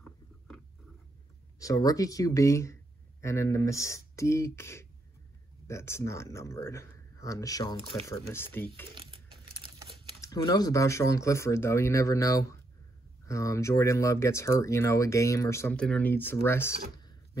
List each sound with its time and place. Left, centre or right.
1.6 s speech: centre
8.9 s a sound: centre
10.2 s speech: centre